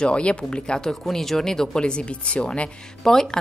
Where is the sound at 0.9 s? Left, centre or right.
Centre; by 2.7 s left.